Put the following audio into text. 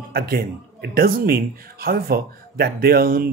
again. It doesn't mean, however, that they earn.